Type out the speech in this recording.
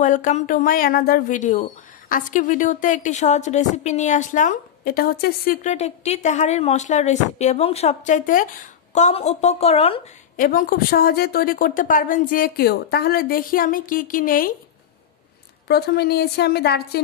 Welcome to my another video. আজকে ভিডিওতে একটি সহজ রেসিপি নিয়ে আসলাম। এটা হচ্ছে সিক্রেট একটি তেহারির মশলার রেসিপি এবং সবচাইতে কম উপকরণ এবং খুব সহজে তৈরি করতে পারবেন যে কেউ। তাহলে দেখি আমি কি কি নেই। প্রথমে নিয়েছি আমি দারচিনি।